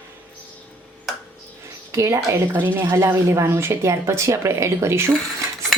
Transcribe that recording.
કેળા એડ કરીને હલાવી લેવાનું છે. ત્યાર પછી આપણે એડ કરીશું.